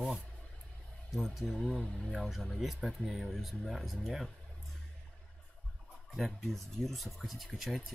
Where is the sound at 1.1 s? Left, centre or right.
Centre.